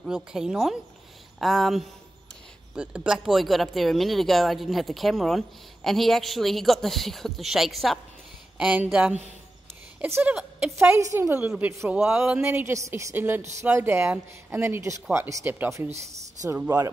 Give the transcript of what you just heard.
Real keen on. Blackboy got up there a minute ago. I didn't have the camera on, and he got the shakes up, and it phased him a little bit for a while, and then he learned to slow down, and then he just quietly stepped off. He was sort of right at